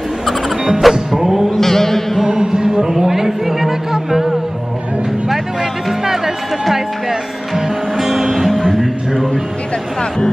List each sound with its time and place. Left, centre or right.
0.7 s music: centre
1.5 s mantra: centre
2.2 s a sound: right
3.1 s music: centre
6.6 s speech: centre
8.5 s music: left